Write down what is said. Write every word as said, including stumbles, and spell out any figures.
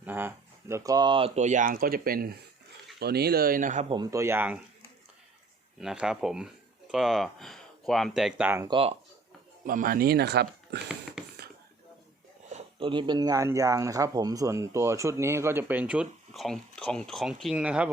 นะฮะแล้วก็ตัวยางก็จะเป็น ตัวนี้เลยนะครับผมตัวยาง นะครับผมก็ความแตกต่างก็ ประมาณนี้นะครับ ตัวนี้เป็นงานยางนะครับผมส่วนตัวชุดนี้ก็จะเป็นชุดของของของจริงนะครับ